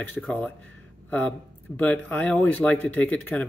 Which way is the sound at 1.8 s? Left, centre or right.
Centre.